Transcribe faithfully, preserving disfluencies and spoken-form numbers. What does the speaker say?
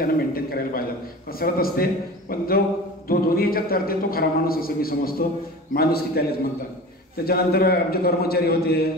त्यांना मेंटेन करायला पाहिजे. कसरत असते, पण जो जो दोन्ही याच्यात करते तो खरा माणूस असं मी समजतो. माणूस की त्यालाच म्हणतात. त्याच्यानंतर आमचे कर्मचारी होते.